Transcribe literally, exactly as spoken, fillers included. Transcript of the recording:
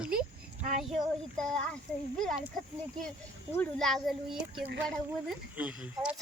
ह्यो इथं असं बिराड खतले की उडू लागल एक एक गोडा म्हणून. हम्म, हम्म.